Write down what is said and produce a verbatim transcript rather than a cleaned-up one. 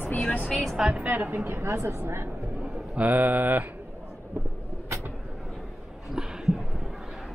The U S Bs by the bed, I think it has, hasn't it? Uh.